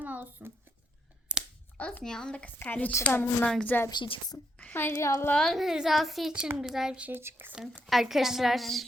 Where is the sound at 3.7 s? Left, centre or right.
Left.